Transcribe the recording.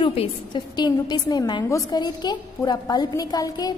15 rupees में mangoes खरीद के पूरा पल्प निकाल के।